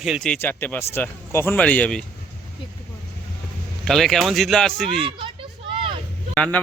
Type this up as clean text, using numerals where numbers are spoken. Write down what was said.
খেলছে এই 4টে 5টা। কখন বাড়ি যাবি? কালকে কেমন জিতলা আরসিবি? রান্না।